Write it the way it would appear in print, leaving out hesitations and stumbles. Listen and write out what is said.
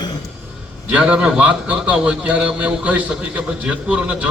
જ્યારે અમે વાત કરતા હોય ત્યારે અમે એવું કહી શકીએ કે ભાઈ, જેતપુર અને